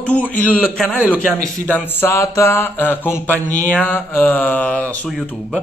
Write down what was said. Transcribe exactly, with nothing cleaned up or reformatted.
Tu il canale lo chiami Fidanzata eh, Compagnia eh, su YouTube.